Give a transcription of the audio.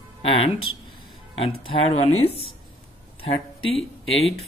And the third one is 38.